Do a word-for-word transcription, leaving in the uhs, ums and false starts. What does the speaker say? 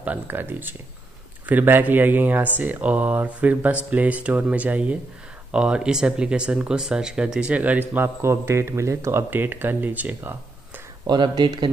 बंद कर दीजिए। फिर बैक ले आइए यहाँ से और फिर बस प्ले स्टोर में जाइए और इस एप्लीकेशन को सर्च कर दीजिए। अगर इसमें आपको अपडेट मिले तो अपडेट कर लीजिएगा। और अपडेट करने।